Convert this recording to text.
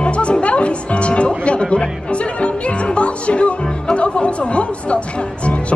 Het was een Belgisch liedje, toch? Ja, dat klopt. Zullen we dan nu een walsje doen wat over onze hoofdstad gaat?